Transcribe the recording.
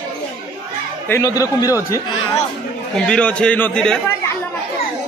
ଏଇ ନଦୀରେ କୁମ୍ଭୀର ଅଛି, କୁମ୍ଭୀର ଅଛି ଏଇ ନଦୀରେ।